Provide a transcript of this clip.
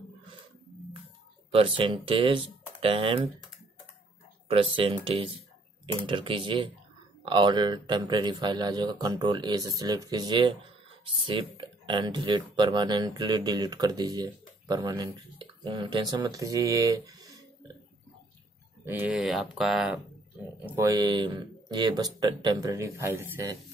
percentage temp percentage enter कीजिए और temporary file आ जाएगा। कंट्रोल ए से सिलेक्ट कीजिए, shift and delete, permanently delete कर दीजिए। परमानेंटली टेंशन मत लीजिए, ये आपका कोई ये बस टेम्परेरी फाइल्स है।